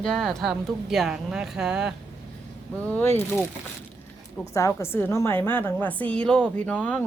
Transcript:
ย่าทำทุกอย่างนะคะ เบ้ยลูกสาวก็ซื้อหน่อไม้มาตั้งว่า4 โลพี่น้อง